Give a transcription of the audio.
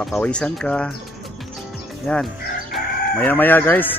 Papawisan ka. Yan. Maya-maya guys,